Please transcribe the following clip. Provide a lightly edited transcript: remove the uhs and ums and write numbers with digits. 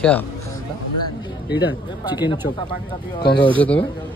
ଏଇଟା chicken chop. କ'ଣ ଖାଉଛ ତମେ?